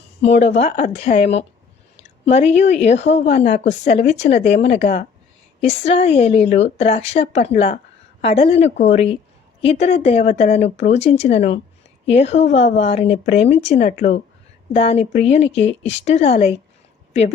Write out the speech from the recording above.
3వ అధ్యాయము. మరియు యెహోవా నాకు సెలవిచ్చినదేమనగా, ఇశ్రాయేలీలు ద్రాక్ష పండ్ల అడలను కోరి ఇతర దేవతలను పూజించినను యెహోవా వారిని ప్రేమించినట్లు దాని ప్రియునికి ఇష్టురాలై.